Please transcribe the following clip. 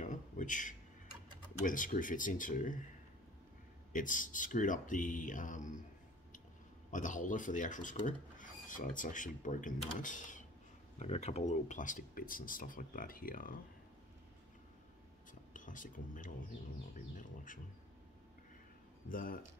Which, where the screw fits into, it's screwed up the like the holder for the actual screw, so it's actually broken that. I got a couple of little plastic bits and stuff like that here. Is that plastic or metal? I think that might be metal actually. That.